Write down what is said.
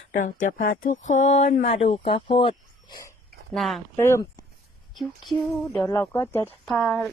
เราจะพาทุกคนมาดูกระโพด นางปลื้ม คิ้วๆเดี๋ยวเราก็จะพา